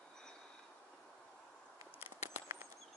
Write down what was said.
(no speech)